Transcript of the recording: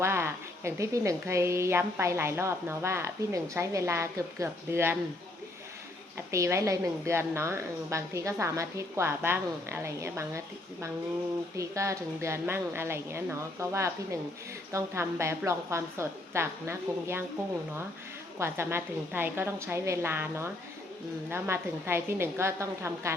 ว่าอย่างที่พี่หนึ่งเคยย้ำไปหลายรอบเนาะว่าพี่หนึ่งใช้เวลาเกือบเกือบเดือน ตีไว้เลย1 เดือนเนาะบางทีก็3 อาทิตย์กว่าบ้างอะไรเงี้ยบางอาทิตย์บางทีก็ถึงเดือนมั่งอะไรเงี้ยเนาะก็ว่าพี่หนึ่งต้องทำแบบรองความสดจากนะกรุงย่างกุ้งเนาะกว่าจะมาถึงไทยก็ต้องใช้เวลาเนาะแล้วมาถึงไทยพี่หนึ่งก็ต้องทำการ